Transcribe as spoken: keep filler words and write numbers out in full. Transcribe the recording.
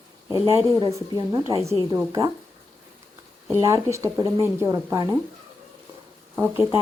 എല്ലാവരും ഈ റെസിപ്പി ഒന്ന് ട്രൈ ചെയ്ത് നോക്കുക. എല്ലാവർക്കും ഇഷ്ടപ്പെടുന്ന എനിക്ക് ഉറപ്പാണ്. ഓക്കെ.